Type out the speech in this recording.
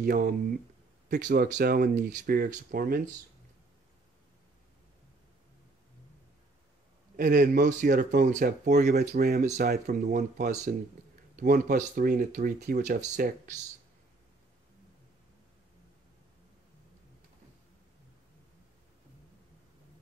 Pixel XL and the Xperia X Performance. And then most of the other phones have 4 gigabytes RAM aside from the OnePlus and the OnePlus 3 and the 3T, which have 6.